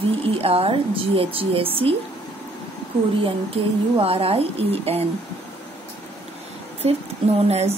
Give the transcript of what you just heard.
Verghese Kurien, Kurien. Fifth, known as